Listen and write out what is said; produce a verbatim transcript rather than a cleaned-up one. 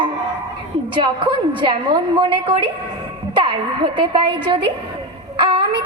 যখন যেমন মনে করি তাই হতে পাই যদি আমি।